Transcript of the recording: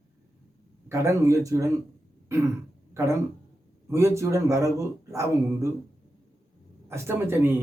கடன் முயற்சியுடன் வரவு லாபம் உண்டு. அஷ்டமச்சனி.